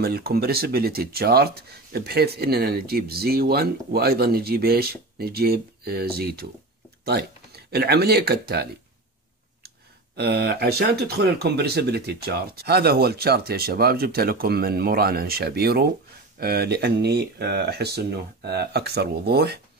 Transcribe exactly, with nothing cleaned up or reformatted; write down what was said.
ال compressibility chart، بحيث اننا نجيب Z واحد وأيضا نجيب إيش؟ نجيب Z اثنين. طيب، العملية كالتالي. آه عشان تدخل ال compressibility chart، هذا هو ال chart يا شباب، جبت لكم من Moran and Shapiro آه لاني آه أحس انه آه أكثر وضوح.